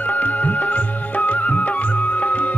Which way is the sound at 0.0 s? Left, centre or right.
Left.